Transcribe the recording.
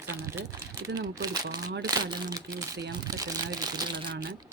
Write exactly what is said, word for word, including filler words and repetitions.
ആണത്. ഇത് നമുക്ക് ഒരുപാട് കാലം നമുക്ക് യൂസ് ചെയ്യാൻ പറ്റുന്ന വിധത്തിലുള്ളതാണ്.